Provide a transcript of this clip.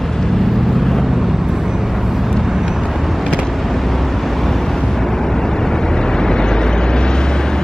(no speech)